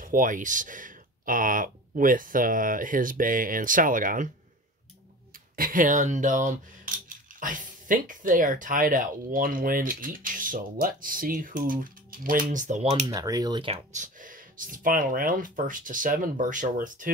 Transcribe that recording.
Twice with his Bay and Salagon. And I think they are tied at 1 win each, so let's see who wins the one that really counts. It's the final round, first to 7, bursts are worth 2.